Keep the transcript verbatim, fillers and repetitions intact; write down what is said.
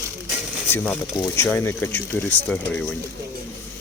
Ціна такого чайника чотириста гривень.